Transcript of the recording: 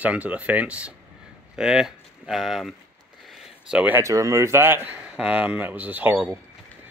Onto the fence there. So we had to remove that. That was just horrible.